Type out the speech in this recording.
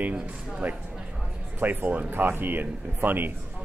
Being like playful and cocky and funny.